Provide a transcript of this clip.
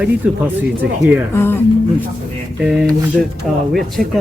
ID to pass is here. And we check.